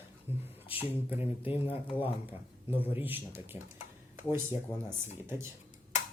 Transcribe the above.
Чим примітивна лампа, новорічна таке. Ось як вона світить.